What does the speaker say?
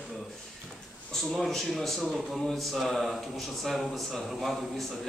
Основною рушійною силою планується, тому що це робиться громадою міста для.